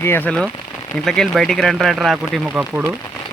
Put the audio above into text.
అసలు ఇంట్లోకి వెళ్ళి బయటికి రండి రాకుంటే ఒకప్పుడు.